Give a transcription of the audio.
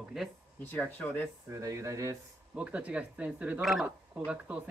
です。西垣翔です。上田雄大です。僕たちが出演するドラマ「高額当選。